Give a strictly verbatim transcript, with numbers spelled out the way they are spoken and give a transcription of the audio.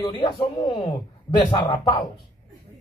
Mayoría somos desarrapados.